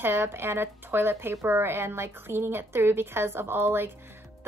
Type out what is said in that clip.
And a toilet paper and like cleaning it through because of all like